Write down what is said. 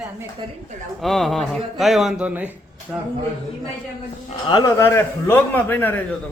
હા, કઈ વાંધો નહીં. હાલો, તારે વ્લોગમાં બન્યા રહેજો તમે.